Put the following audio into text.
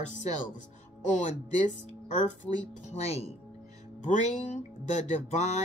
Ourselves on this earthly plane. Bring the divine.